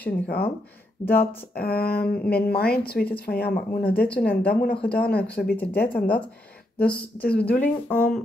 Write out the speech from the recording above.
gaan, dat mijn mind weet het van: ja, maar ik moet nog dit doen en dat moet nog gedaan en ik zou beter dit en dat. Dus het is de bedoeling om